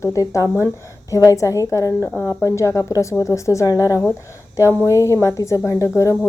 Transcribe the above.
ते ताम्हण ठेवायचं आहे, कारण आपण ज्या कापुरासोबत वस्तू जाळणार आहोत त्यामुळे हे मातीचं भांडं गरम होत.